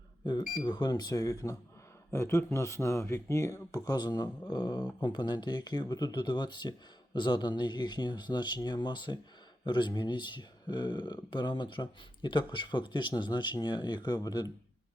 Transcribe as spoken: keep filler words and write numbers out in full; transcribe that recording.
Е, Виходимо з цього вікна. Е, Тут у нас на вікні показано е, компоненти, які будуть додаватися, задане їхнє значення маси, розмірність е, параметра і також фактичне значення, яке буде.